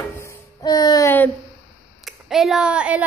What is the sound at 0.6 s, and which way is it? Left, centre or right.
Speech, centre.